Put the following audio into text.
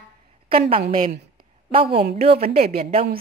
Cân bằng mềm, bao gồm đưa vấn đề Biển Đông.